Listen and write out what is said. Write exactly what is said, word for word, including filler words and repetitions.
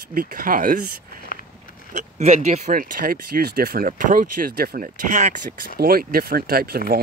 Because the different types use different approaches, different attacks, exploit different types of vulnerabilities.